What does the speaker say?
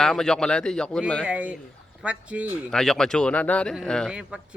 มายกมาแล้วที่ยกขึ้นมาแล้ว นี่ไอ้ฟักชี ยกมาโชว์หน้าดิ นี่ฟักชี